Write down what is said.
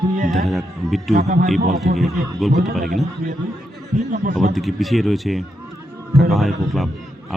দেখা যাক বিট্টু এই বল থেকে গোল করতে পারে কিনা। অপরদিকে পিছিয়ে রয়েছে কাকা ভাইপো ক্লাব।